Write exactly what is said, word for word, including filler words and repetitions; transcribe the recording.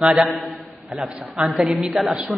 ማዳ አልአብተር፣ አንተን የሚጠላ እሱ።